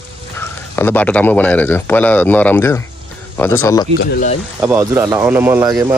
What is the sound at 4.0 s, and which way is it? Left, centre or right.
Speech, left.